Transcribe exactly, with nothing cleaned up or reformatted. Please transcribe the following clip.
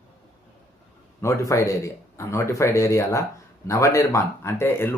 Notified area. Notified ఏరియాల Navnirman అంటే L.